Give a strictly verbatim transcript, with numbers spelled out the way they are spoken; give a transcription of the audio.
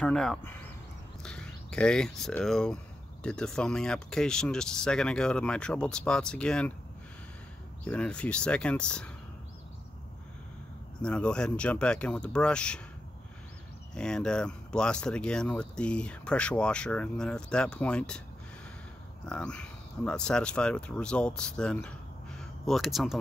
Turned out. Okay, so did the foaming application just a second ago to my troubled spots again, giving it a few seconds, and then I'll go ahead and jump back in with the brush and uh, blast it again with the pressure washer. And then at that point, um, I'm not satisfied with the results, then we'll look at something.